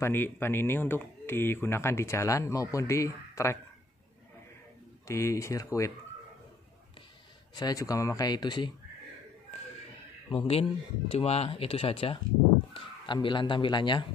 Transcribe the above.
Ban ini untuk digunakan di jalan maupun di track, di sirkuit. Saya juga memakai itu sih. Mungkin cuma itu saja tampilan-tampilannya.